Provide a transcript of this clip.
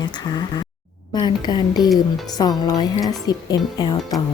นะคะ ปริมาณการดื่ม 250 ml ต่อ